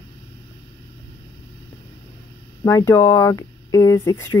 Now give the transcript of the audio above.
My dog is extremely